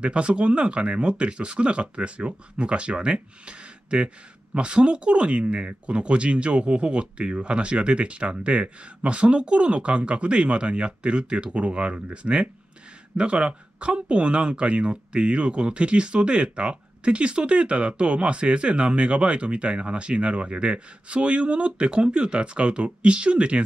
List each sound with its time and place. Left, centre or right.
0.0 s speech: right